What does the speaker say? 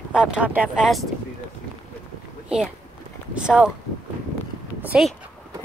Laptop that fast. Yeah. So, see?